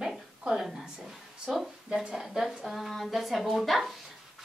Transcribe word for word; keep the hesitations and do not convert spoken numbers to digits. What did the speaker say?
By columnar cell. So that's that's uh, that's about the.